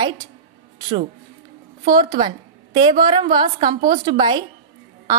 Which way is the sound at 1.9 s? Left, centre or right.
Centre.